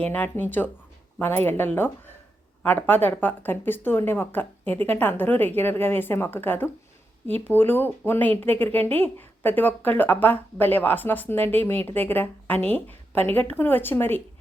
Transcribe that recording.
ఏనాటి నుంచో మన ఇళ్లల్లో అడపాదడపా కనిపిస్తూ ఉండే మొక్క. ఎందుకంటే అందరూ రెగ్యులర్గా వేసే మొక్క కాదు. ఈ పూలు ఉన్న ఇంటి దగ్గరికండి ప్రతి ఒక్కళ్ళు అబ్బా భలే వాసన వస్తుందండి మీ ఇంటి దగ్గర అని పనిగట్టుకుని వచ్చి మరి.